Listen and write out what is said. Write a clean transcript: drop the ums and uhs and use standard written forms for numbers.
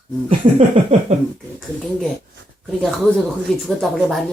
그렇게 한 게 그러니까 거기서도 그렇게 죽었다 그래 말이.